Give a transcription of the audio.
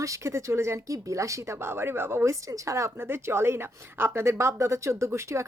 খেতে চলে যান, কি বিলাসিতা, বাবারে বাবা, ওয়েস্টার্ন ছাড়া আপনাদের চলেই না। আপনাদের বাপ দাদা 14 গোষ্ঠীও।